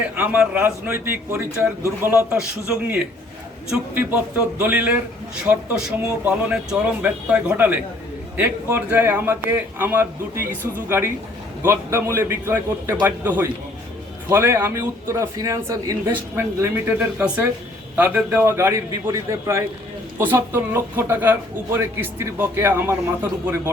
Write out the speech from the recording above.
আমার রাজনৈতিক পরিচয়ের দুর্বলতার সুযোগ নিয়ে চুক্তিপত্র দলিলের শর্তসমূহ পালনে চরম ব্যত্যয় ঘটালে এক পর্যায়ে আমাকে আমার দুটি ইসুজু গাড়ি গদ্দামূলে বিক্রয় করতে বাধ্য হই। ফলে আমি উত্তরা finance and investment লিমিটেডের কাছে তাদের দেওয়া গাড়ির বিপরীতে প্রায় ৭৫ লক্ষ টাকার উপরে কিস্তির বকেয়া আমার মাথার উপরে।